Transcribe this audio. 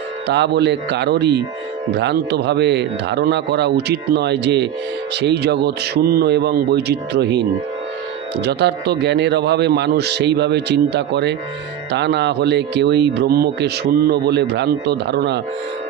তা বলে কারোরই ভ্রান্তভাবে ধারণা করা উচিত নয় যে সেই জগৎ শূন্য এবং বৈচিত্র্যহীন। যথার্থ জ্ঞানের অভাবে মানুষ সেইভাবে চিন্তা করে, তা না হলে কেউই ব্রহ্মকে শূন্য বলে ভ্রান্ত ধারণা।